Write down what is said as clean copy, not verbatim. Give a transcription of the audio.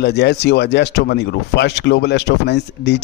Ajay, CEO Ajay Astro Money Guru, first global astro finance.